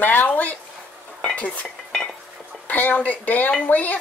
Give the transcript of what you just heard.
Mallet to pound it down with.